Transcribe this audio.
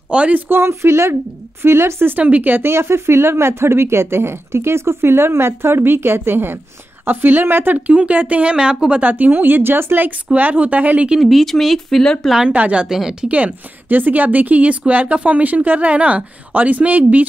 और इसको हम फिलर सिस्टम भी कहते हैं या फिर फिलर मेथड भी कहते हैं, ठीक है, इसको फिलर मेथड भी कहते हैं। अब फिलर मेथड क्यों कहते हैं मैं आपको बताती हूँ। ये just like square होता है लेकिन बीच में एक फिलर प्लांट आ जाते हैं, ठीक है। जैसे कि आप देखिए ये स्क्वायर का फॉर्मेशन कर रहा है ना, और इसमें एक बीच